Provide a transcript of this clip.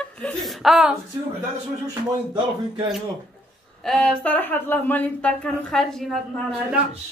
قلت لهم بعدا علاش ما جاوش موالين الدار وفين كانوا؟ بصراحة الله مالين الدار كانوا خارجين هذا النهار هذا.